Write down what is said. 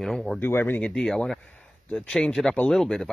You know, or do everything in D. I want to change it up a little bit. If